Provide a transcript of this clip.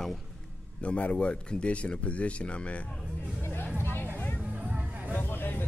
No matter what condition or position I'm in.